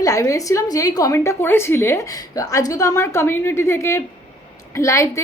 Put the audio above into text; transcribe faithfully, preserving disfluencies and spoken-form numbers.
লাইভে এসেছিলাম, যেই কমেন্টটা করেছিলে, আজকে তো আমার কমিউনিটি থেকে লাইভ।